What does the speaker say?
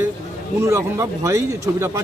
কোনো রকমভাবে ভয়েই ছবিটা।